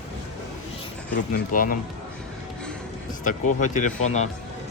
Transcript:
Крупним планом. З такого телефона.